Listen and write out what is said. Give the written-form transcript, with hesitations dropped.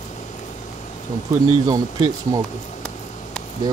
So I'm putting these on the pit smoker. They'll